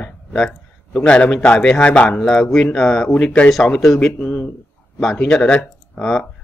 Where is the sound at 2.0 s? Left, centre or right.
Centre.